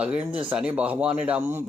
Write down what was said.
மகிழ்ந்து சனி பகவானிடம்.